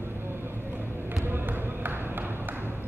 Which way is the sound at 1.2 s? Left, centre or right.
Right.